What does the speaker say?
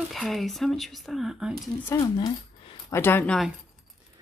Case. How much was that? Oh, it didn't say on there. I don't know.